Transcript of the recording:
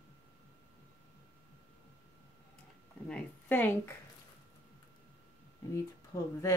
And I think I need to pull